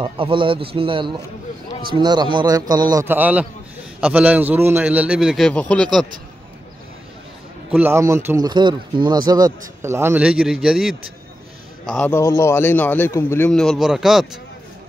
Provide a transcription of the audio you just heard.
أفلا بسم الله الرحمن الرحيم. قال الله تعالى: أفلا ينظرون إلى الإبل كيف خلقت. كل عام وأنتم بخير بمناسبة العام الهجري الجديد، أعاده الله علينا وعليكم باليمن والبركات.